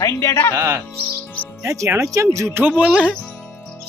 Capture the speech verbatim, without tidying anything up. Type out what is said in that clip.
ખાઈને બેઠા. હા. એ જેણો ચેમ જૂઠું બોલે?